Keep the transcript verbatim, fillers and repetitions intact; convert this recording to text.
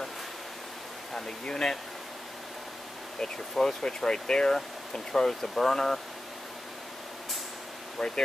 On the unit, that's your flow switch right there, controls the burner. Right there.